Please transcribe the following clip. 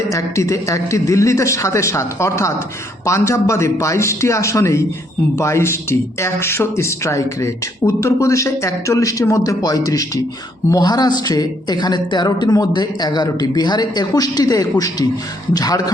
একটিতে একটি, দিল্লিতে 7-এ 7, অর্থাৎ পাঞ্জাব বাদে 22টি আসনেই 22টি, 100 স্ট্রাইক রেট। উত্তরপ্রদেশে 41টির মধ্যে 35টি, মহারাষ্ট্রে এখানে 13টির মধ্যে 11টি, বিহারে 21টিতে 21টি, ঝাড়খণ্ড।